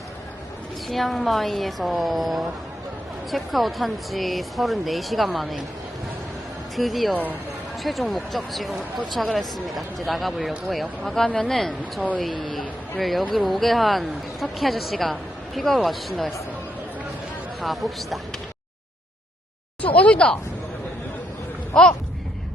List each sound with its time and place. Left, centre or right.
0.9 s a woman's voice: centre
6.7 s a woman's voice: centre
17.6 s a woman's voice: centre
19.8 s speech: left
21.7 s speech: centre